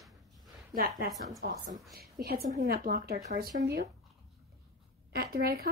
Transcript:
That sounds awesome. We had something that blocked our cars from view at Theoretika.